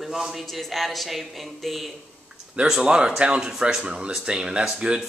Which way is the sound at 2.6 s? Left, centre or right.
Centre.